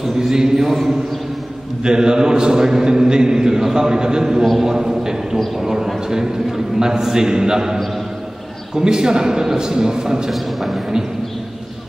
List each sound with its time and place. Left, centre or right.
0.0 s a sound: centre
0.7 s a man's voice: centre
1.8 s a man's voice: right
5.5 s a sound: centre
5.9 s a man's voice: centre
10.3 s a man's voice: centre